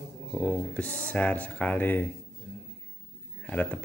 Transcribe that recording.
Oh, besar sekali. Ada tempat.